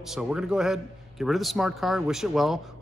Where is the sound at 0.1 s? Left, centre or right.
Centre.